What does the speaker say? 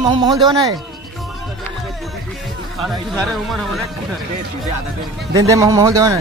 महूँ ल देवा ना। दे, दे, महूँ ल देवा ना।